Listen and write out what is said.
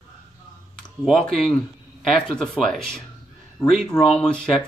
Walking after the flesh. Read Romans chapter